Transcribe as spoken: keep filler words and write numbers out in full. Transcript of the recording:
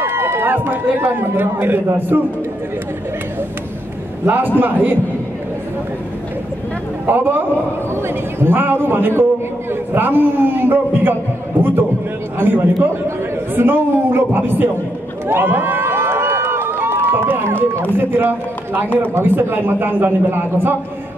लास्टमा एक लाइन भनेर अन्त्य गर्छु। लास्टमा है, अब उहाँहरू भनेको राम्रो विगत भूत हो, हामी भनेको सुनौलो भविष्य हो। अब तपाईँ हामीले भविष्यतिर लाग्ने र भविष्यको लागि मतदान गर्ने बेला आएको छ।